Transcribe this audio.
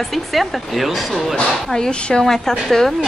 Assim que senta? Eu sou, é. Aí o chão é tatame,